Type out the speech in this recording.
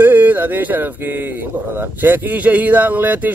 Adee sharafkii goradan sheekii shahiidaan leeti.